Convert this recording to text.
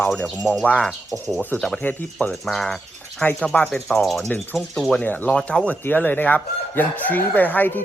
เนี่ยผมมองว่าโอ้โหสื่อต่างประเทศที่เปิดมาให้เจ้าบ้านเป็นต่อ 1 ช่วงตัวเนี่ยรอเจ้ากับเจี๊ยเลยนะครับ ยังชี้ไปให้ที่